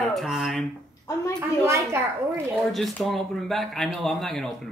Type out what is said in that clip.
Time. Unlike our Oreos. Or just don't open them back. I know I'm not going to open them.